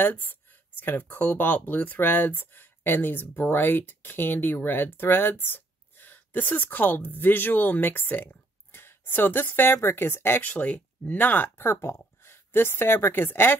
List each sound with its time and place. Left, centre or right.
0.0 s speech: left
10.5 s speech: left